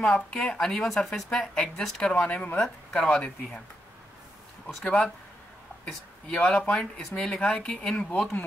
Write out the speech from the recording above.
आपके uneven surface पे adjust करवाने में मदद करवा देती है। उसके बाद इस ये वाला पॉइंट, इसमें ये लिखा है कि इन बोथ।